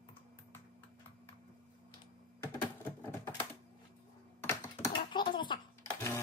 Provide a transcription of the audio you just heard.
And I'll put it into this cup.